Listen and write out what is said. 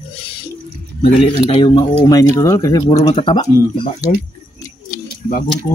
Madali lang tayo mauumay nito, tol, kasi puro matataba. Taba, tol. Bagong.